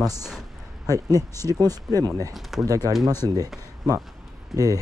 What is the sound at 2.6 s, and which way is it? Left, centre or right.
Speech, right.